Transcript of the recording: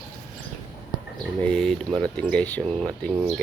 Ay, may dumarating guys yung ating.